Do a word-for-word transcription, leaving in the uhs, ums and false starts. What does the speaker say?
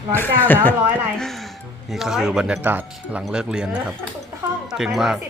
ร้อยเก้าแล้วร้อยอะไร นี่ก็คือบรรยากาศหลังเลิกเรียนนะครับ ถูกต้องต่อไป เก่งมาก